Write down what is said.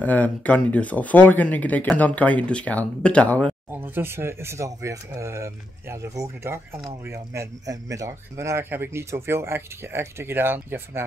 Kan je dus op volgende klikken en dan kan je dus gaan betalen. Ondertussen is het alweer ja, de volgende dag en alweer middag. Vandaag heb ik niet zoveel echt gedaan. Ik heb vandaag